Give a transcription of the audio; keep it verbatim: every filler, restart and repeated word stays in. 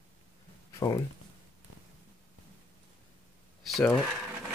phone. So.